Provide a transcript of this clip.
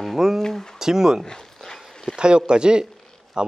앞문, 뒷문, 타이어까지.